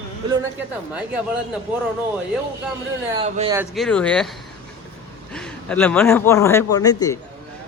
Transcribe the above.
પેલું ન કહેતા માગ્યા બળદને પોરો ન હોય એવું કામ રહ્યું ને આ ભાઈ આજ કર્યું છે, એટલે મને પોરો આપ્યો નથી.